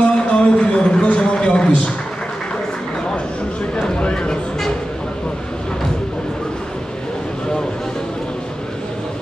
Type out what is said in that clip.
Davet ediyorum. Kocaman bir alkış.